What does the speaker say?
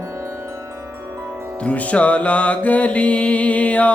तृषा लागली.